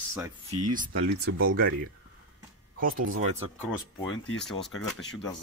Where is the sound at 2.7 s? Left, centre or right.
Right.